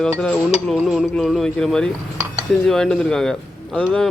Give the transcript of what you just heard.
காலத்தில் ஒன்றுக்குள்ள ஒன்று ஒன்றுக்குள்ள ஒன்று வைக்கிற மாதிரி செஞ்சு வாங்கிட்டு வந்திருக்காங்க. அதுதான்.